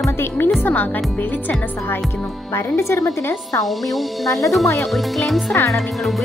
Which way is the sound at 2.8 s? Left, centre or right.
Left.